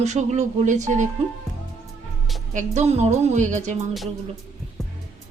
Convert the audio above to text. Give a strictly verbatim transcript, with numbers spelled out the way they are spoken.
মাংসগুলো গলেছে দেখুন, একদম নরম হয়ে গেছে মাংসগুলো।